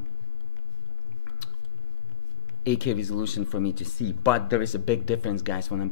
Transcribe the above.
8K resolution for me to see. But there is a big difference, guys, when I'm